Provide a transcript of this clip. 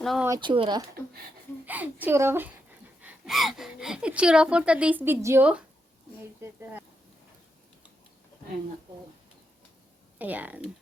Ano itsura? Itsura. Itsura for today's video. Ay, nako. Ayan.